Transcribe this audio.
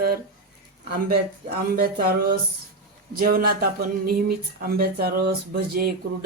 आंब्याचा रस जेवणात आपण नेहमीच आंब्याचा रस, भजे, कुरडई.